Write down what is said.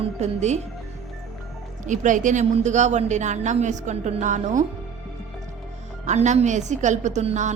ఉంటుంది. ఇప్పుడైతే నేను ముందుగా వండిన అన్నం వేసుకుంటున్నాను. అన్నం వేసి కలుపుతున్నాను.